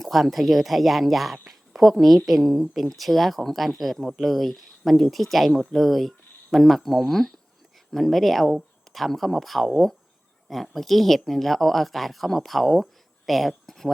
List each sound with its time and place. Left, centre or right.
0.0 s speech: centre